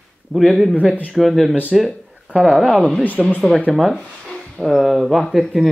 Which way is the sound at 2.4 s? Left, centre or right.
Centre.